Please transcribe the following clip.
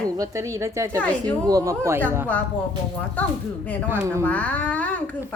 ถูกลอตเตอรี่แล้วเจ้าจะไปซื้อวัวมาปล่อยวะ จังหวะบ่ต้องถือแน่นอนนะมั้งคือ